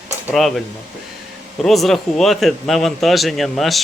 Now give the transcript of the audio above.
Правильно. Розрахувати навантаження.